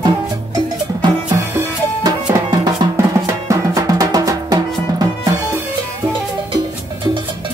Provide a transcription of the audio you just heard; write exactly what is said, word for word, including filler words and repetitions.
(no speech)